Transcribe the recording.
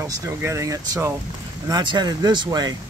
Still getting it, so, and that's headed this way.